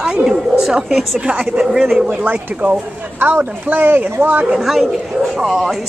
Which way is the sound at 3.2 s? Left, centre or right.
Right.